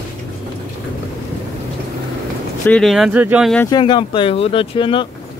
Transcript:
410人次将沿线港北湖的圈了。